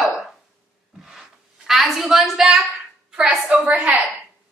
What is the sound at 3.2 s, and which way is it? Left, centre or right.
Speech, right.